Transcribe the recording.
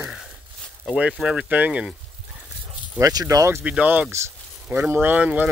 Away from everything, and let your dogs be dogs. Let them run, let